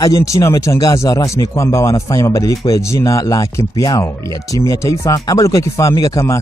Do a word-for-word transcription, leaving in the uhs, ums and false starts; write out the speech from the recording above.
Argentina wametangaza rasmi kwamba wanafanya mabadiliko ya jina la kempu yao ya timu ya taifa ambayo ilikuwa ikifahamika kama.